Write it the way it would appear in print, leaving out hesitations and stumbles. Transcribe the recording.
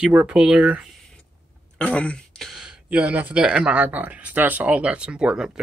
Keyboard puller. Yeah, enough of that. And my iPod. That's all that's important up there.